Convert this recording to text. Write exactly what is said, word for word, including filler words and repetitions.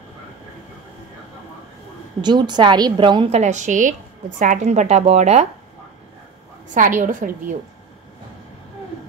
Jute saree, brown colour shade with satin patta border. சாரியோட full view.